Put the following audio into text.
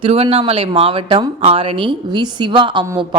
திருவண்ணாமலை மாவட்டம் Arani we. Siva Ammu.